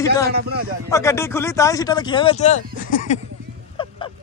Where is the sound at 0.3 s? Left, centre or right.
Right.